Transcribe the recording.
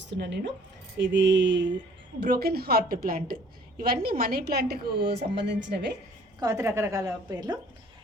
నేను. ఇది broken heart plant. ఇవన్నీ మనీ ప్లాంట్కు సంబంధించినవే, కాకపోతే రకరకాల పేర్లు.